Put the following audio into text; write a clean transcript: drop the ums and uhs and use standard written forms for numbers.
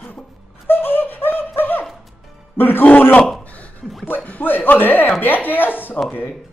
Mercurio! Uè, olè, bitches! Ok.